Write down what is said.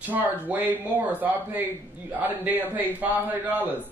Charge way more. So I didn't damn pay $500.